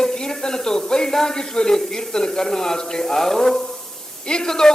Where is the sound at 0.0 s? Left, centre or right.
Centre.